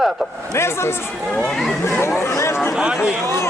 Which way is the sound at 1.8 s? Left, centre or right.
Left.